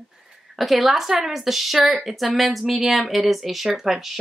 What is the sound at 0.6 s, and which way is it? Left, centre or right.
Speech, centre.